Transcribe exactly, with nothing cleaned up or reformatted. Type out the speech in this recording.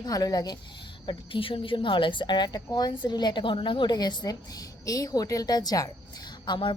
ভালো লাগে, বাট ভীষণ ভীষণ ভালো লাগছে। আর একটা কোইন্সিডেন্টলি একটা ঘটনা ঘটে গেছে, এই হোটেলটা যার আমার।